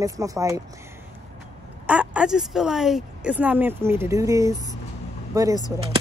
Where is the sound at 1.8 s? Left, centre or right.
Centre.